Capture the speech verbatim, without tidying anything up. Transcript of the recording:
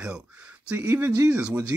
Help. See, even Jesus, when Jesus